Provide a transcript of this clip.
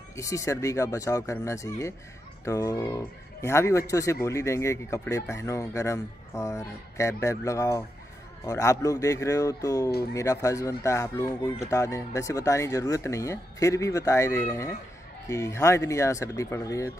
इसी सर्दी का बचाव करना चाहिए। तो यहाँ भी बच्चों से बोल ही देंगे कि कपड़े पहनो गर्म और कैप वैप लगाओ। और आप लोग देख रहे हो तो मेरा फ़र्ज़ बनता है आप लोगों को भी बता दें, वैसे बताने की ज़रूरत नहीं है, फिर भी बताए दे रहे हैं कि यहाँ इतनी ज़्यादा सर्दी पड़ रही है।